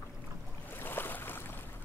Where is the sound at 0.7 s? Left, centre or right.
Left.